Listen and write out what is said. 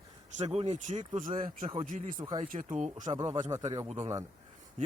Szczególnie ci, którzy przechodzili, słuchajcie, tu szabrować materiał budowlany.